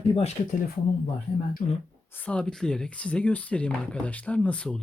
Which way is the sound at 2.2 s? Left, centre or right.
Left.